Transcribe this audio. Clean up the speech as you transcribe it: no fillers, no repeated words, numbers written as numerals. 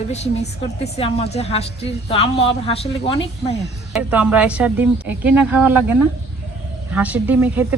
বেশি মিস করতেছি আমার যে হাঁসটি, তো আম্মু আবার হাঁসের লেগে অনেক মায়া। তো আমরা এসা ডিম কিনা খাওয়া লাগে না, হাঁসের ডিমই খেতে।